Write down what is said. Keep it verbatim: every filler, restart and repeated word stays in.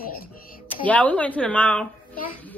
Yeah, we went to the mall. Yeah.